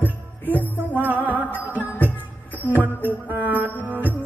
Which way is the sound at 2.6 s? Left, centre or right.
Right.